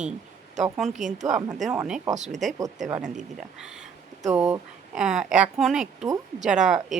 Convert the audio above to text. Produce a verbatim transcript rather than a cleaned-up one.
তখন কিন্তু আপনাদের অনেক অসুবিধায় পড়তে পারেন দিদিরা। তো এখন একটু যারা।